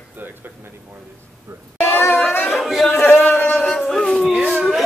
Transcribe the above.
Expect many more of these.